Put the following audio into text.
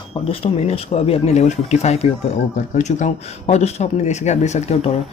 और दोस्तों मैंने उसको अभी अपने लेवल 55 पे ऊपर कर चुका हूँ। और दोस्तों अपने जैसे कि आप देख सकते हो।